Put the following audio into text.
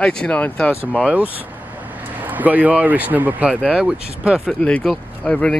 89,000 miles. You've got your Irish number plate there, which is perfectly legal over in